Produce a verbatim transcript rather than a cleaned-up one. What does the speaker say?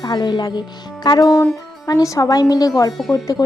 ভালোই লাগে, কারণ মানে সবাই মিলে গল্প করতে।